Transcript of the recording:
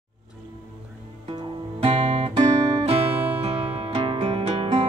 (no speech)